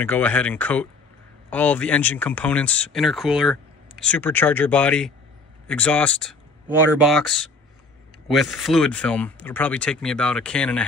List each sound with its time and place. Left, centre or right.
0.0 s speech: centre